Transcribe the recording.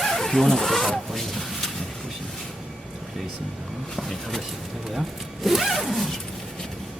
비 오는 것도 잘 보입니다. 네, 보시면 되어 있습니다. 네, 닫으시면 되고요.